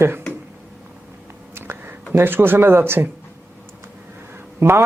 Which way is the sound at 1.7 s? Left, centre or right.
Right.